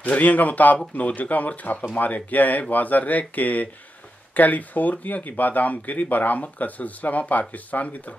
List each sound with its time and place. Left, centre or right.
0.0 s speech: left